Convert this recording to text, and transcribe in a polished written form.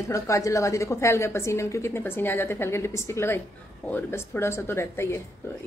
थोड़ा काजल लगा दी, देखो फैल गए पसीने में, क्योंकि इतने पसीने आ जाते, फैल गए। लिपस्टिक लगाई और बस थोड़ा सा तो रहता ही है। तो।